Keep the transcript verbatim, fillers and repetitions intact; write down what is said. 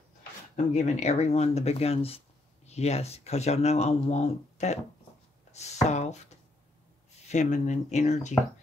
I'm giving everyone the big guns, yes, because y'all know I want that soft, feminine energy.